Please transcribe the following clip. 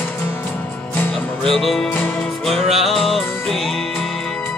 Amarillo's where I'll be.